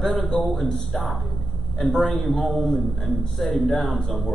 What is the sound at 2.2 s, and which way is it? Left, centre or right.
Speech, centre.